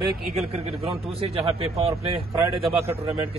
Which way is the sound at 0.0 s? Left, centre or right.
Centre.